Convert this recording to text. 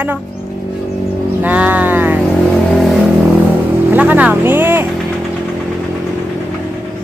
Ano? Nan. Hala ka nami.